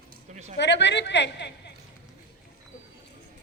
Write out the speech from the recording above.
बरोबर उत्तर.